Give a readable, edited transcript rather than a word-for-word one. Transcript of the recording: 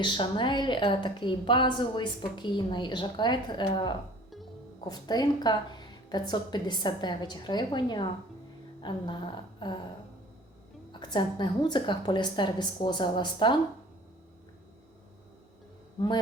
Шанель, такий базовий, спокійний жакет, кофтинка 559 гривень на акцентних гудзиках, поліестер, віскоза, еластан. Ми